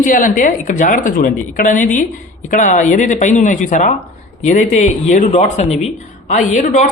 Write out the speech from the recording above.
చేయాలంటే ఇక్కడ జాగ్రత్త చూడండి. ఇక్కడ అనేది ఇక్కడ ఏదైతే పైన ఉన్నాయో చూసారా, ఏదైతే 7 డాట్స్ అనేవి, ఆ 7 డాట్స్.